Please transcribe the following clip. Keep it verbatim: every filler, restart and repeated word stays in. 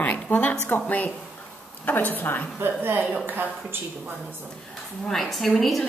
Right, well that's got me a butterfly. But there, look how pretty the one is on there. Right, so we need a